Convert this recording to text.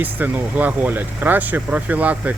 Істину глаголять. Краще профілактика.